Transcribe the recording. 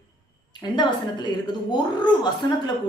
எந்த வசனத்துல இருக்குது? ஒரு வசனத்துல.